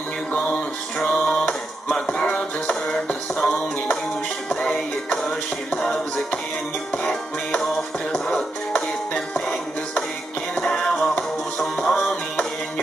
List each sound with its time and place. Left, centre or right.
0.3 s music: centre
8.7 s music: left
10.5 s music: centre